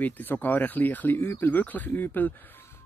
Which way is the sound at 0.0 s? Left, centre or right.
Left.